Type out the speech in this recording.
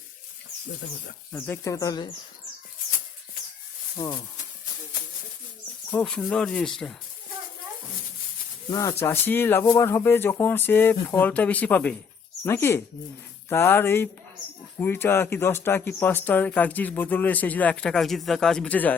দেখতে হবে তাহলে। ও, খুব সুন্দর জিনিসটা। না, চাষি লাভবান হবে যখন সে ফলটা বেশি পাবে, নাকি? তার এই 20টা কি 10টা কি 5টা কাগজির বদলে সে যদি একটা কাগজিতে তার কাজ মিটে যায়।